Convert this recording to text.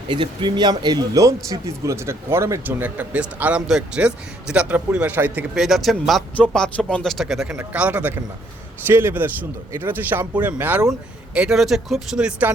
এই যে প্রিমিয়াম এই লোন থ্রি পিসগুলো, যেটা গরমের জন্য একটা বেস্ট আরামদায়ক ড্রেস, যেটা আপনারা পরিবার শাড়ি থেকে পেয়ে যাচ্ছেন মাত্র 550 টাকা। দেখেন না কালারটা, দেখেন না সে লেভেলের সুন্দর। এটা হচ্ছে শ্যামপুরে ম্যারুন, এটা হচ্ছে খুব সুন্দর।